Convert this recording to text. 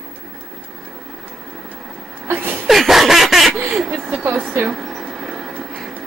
It's supposed to.